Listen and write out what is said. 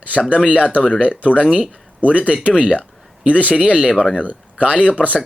ശബ്ദമില്ലാത്തവരുടെ തുടങ്ങി ഒരു തെറ്റുമില്ല. ഇത് ശരിയല്ലേ പറഞ്ഞത്? കാലിക പ്രസക്തി.